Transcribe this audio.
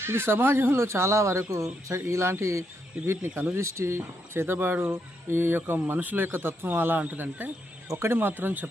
ఇది సమాజంలో చాలా వరకు ఇలాంటి వీటిని కనుదృష్టి, చేతబాడు, ఈ యొక్క మనుషుల యొక్క తత్వం అలా అంటుందంటే ఒకటి మాత్రం.